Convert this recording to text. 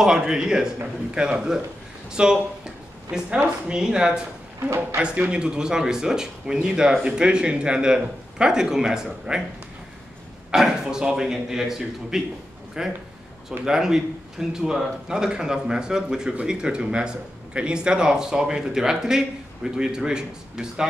400 years, you cannot do it. So it tells me that I still need to do some research. We need an efficient and a practical method, right, for solving AX equal to B. Okay. So then we turn to another kind of method, which we call iterative method. Okay. Instead of solving it directly, we do iterations. You start.